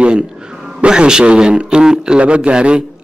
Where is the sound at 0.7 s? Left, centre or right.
Right.